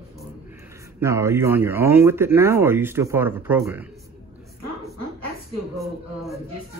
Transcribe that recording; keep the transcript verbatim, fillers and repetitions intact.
Now, are you on your own with it now, or are you still part of a program? I, I, I still go uh, just to